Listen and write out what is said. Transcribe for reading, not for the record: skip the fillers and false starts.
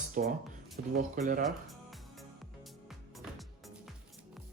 100 в двох кольорах.